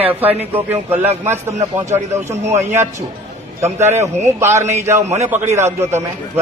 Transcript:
એફઆઈઆરની copy હું કલાકમાં જ તમને પહોંચાડી દઉં છું. હું અહીંયા જ છું. તમ તારે હું બહાર નહીં જાઉં, મને પકડી રાખજો તમે.